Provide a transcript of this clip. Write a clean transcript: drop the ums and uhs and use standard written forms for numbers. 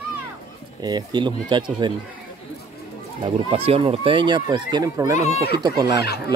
Aquí los muchachos de la agrupación norteña pues tienen problemas un poquito con la